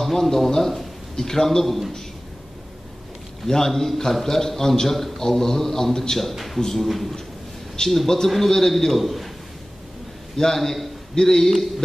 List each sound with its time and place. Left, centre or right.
0.0 s a man's voice: centre
3.4 s a man's voice: centre
6.3 s a man's voice: centre
6.6 s a man's voice: centre
7.8 s a man's voice: left
8.3 s a man's voice: centre
10.3 s a man's voice: centre